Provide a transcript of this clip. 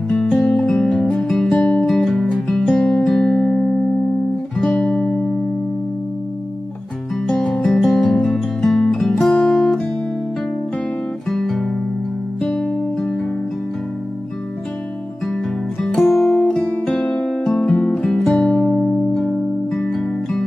(no speech)